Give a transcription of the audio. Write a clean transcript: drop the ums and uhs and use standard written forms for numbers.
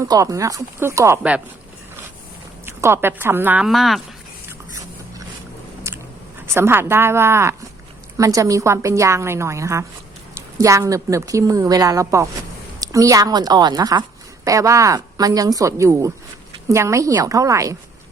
กรอบอย่างเงี้ยคือกรอบแบบ ฉ่ำน้ำมาก สัมผัสได้ว่า มันจะมีความเป็นยางหน่อยๆนะคะ ยางหนึบๆที่มือเวลาเราปอก มียางอ่อนๆนะคะ แปลว่ามันยังสดอยู่ ยังไม่เหี่ยวเท่าไหร่